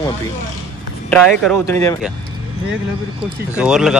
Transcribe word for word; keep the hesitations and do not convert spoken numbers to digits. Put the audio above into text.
अभी ट्राई करो उतनी देर में। देख लो फिर कोशिश। जोर लगा।